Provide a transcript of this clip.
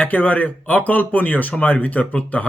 একেবারে অকল্পনীয় সময়ের ভিতর প্রত্যাহার।